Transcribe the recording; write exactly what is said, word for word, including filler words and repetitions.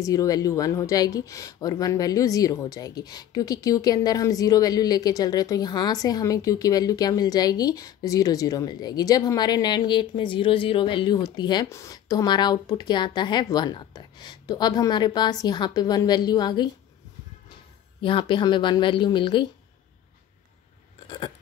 Zero value one हो जाएगी और one value zero हो जाएगी। क्योंकि क्यू के अंदर हम ज़ीरो वैल्यू लेके चल रहे हैं तो यहाँ से हमें क्यू की वैल्यू क्या मिल जाएगी, ज़ीरो ज़ीरो मिल जाएगी। जब हमारे नैंड गेट में zero zero value होती है तो हमारा आउटपुट क्या आता है, वन आता है। तो अब हमारे पास यहाँ पे वन वैल्यू आ गई, यहाँ पे हमें वन वैल्यू मिल गई।